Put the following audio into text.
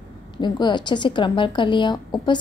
उनको अच्छे से क्रम्बल कर लिया। ऊपर।